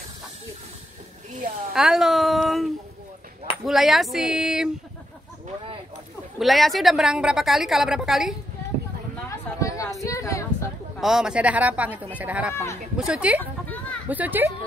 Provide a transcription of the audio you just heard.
Halo. Bu Layasi. Bu Layasi udah menang berapa kali, kalah berapa kali? Menang satu kali, kalah satu kali. Oh, masih ada harapan itu, masih ada harapan. Bu Suci? Bu Suci?